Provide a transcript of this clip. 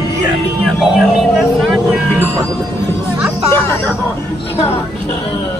Yummy, yummy, yummy lasagna. High five.